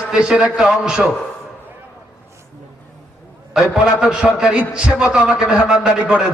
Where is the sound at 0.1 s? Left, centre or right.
Centre.